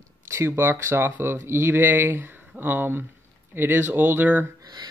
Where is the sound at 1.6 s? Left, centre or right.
Right.